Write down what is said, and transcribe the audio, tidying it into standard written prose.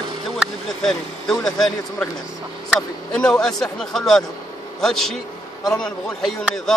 تود لبلاد ثانية، دولة ثانية تمرق لها صافي. انه اسا حنا نخلوها لهم. وهذا الشيء رانا نبغوا نحيوا النظام.